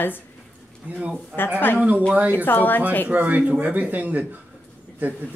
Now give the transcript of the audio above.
You know, I That's fine. don't know why you're so It's all on tape. contrary to everything that.